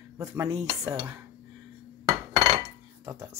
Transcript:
with my niece, so I thought that was